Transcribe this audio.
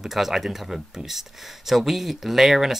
Because I didn't have a boost. So we layer in a